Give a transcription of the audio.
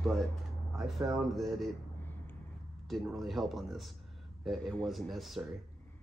But I found that it didn't really help on this. It wasn't necessary.